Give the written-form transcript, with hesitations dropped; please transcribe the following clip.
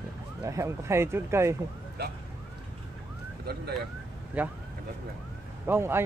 Đấy, em quay chút cây. Đó. Em tới xuống đây à? Dạ. Em tới xuống đây. Không, anh.